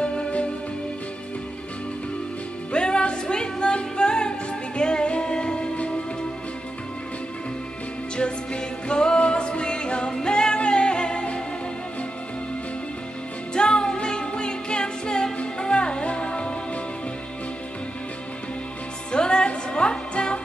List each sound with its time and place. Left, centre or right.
0.0 s music: left
2.7 s music: left
8.2 s music: left
13.6 s music: left
19.1 s music: left